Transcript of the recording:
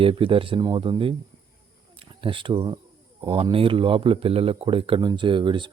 దర్శనం అవుతుంది. Next 1 year లోపల పిల్లలకు కూడా ఇక్కడ నుంచే విడిచి.